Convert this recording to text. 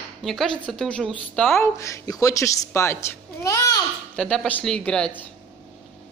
Мне кажется, ты уже устал и хочешь спать. Нет. Тогда пошли играть.